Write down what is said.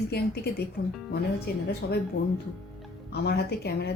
গ্যাংটিকে দেখুন, মনে হচ্ছে এনারা সবাই বন্ধু। আমার হাতে ক্যামেরা।